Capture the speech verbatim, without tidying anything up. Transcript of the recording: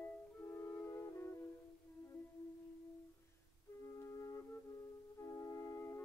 (no speech)